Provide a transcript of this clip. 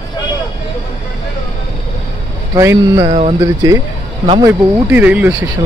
Train வந்துருச்சு. நம்ம இப்போ ஊட்டி ரயில்வே ஸ்டேஷனில்.